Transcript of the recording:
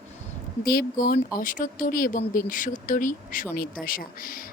দেবগণ, অষ্টোত্তরী এবং বিংশোত্তরী শনির দশা।